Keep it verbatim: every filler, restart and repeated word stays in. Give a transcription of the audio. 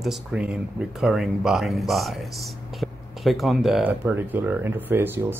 The screen, recurring buy, buys. Click on that particular interface, you'll